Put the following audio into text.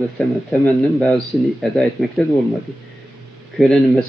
Temennin bazısını eda etmekte de olmadı. Kölenin.